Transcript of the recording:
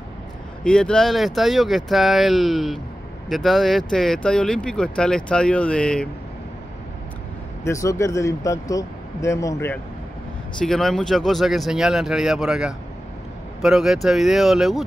Y detrás del estadio que está detrás de este estadio olímpico está el estadio de soccer del Impacto de Montreal. Así que no hay mucha cosa que enseñarle en realidad por acá. Espero que este video les guste.